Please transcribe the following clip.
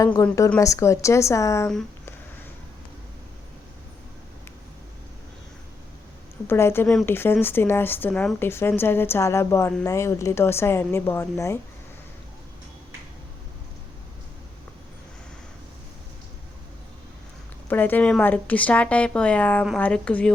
గుంటూరు మెస్కి వచ్చేసాం. ఇప్పుడైతే మేము టిఫిన్స్ తినేస్తున్నాం. టిఫిన్స్ అయితే చాలా బాగున్నాయి. ఉల్లి దోశ అవన్నీ బాగున్నాయి. ఇప్పుడైతే మేము అరకుకి స్టార్ట్ అయిపోయాం. అరకు వ్యూ.